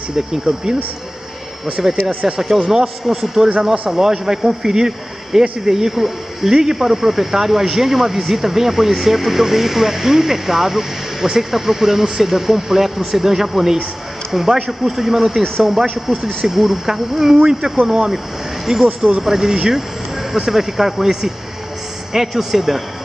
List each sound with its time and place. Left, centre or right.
0.1 s speech: centre
1.8 s speech: centre